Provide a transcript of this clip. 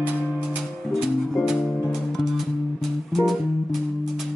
(no speech)